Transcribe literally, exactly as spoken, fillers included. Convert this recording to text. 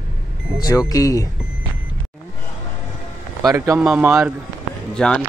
जो कि परिक्रमा मार्ग जान।